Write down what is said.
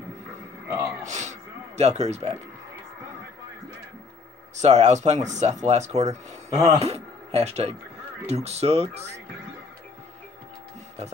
Oh, Del Curry's back. Sorry, I was playing with Seth last quarter. Hashtag Duke sucks.